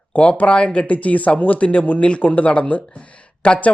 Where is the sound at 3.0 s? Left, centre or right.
Left.